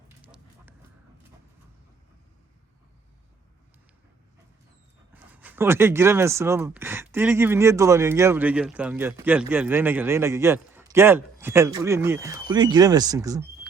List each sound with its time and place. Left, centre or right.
0.2 s dog: centre
5.1 s speech: centre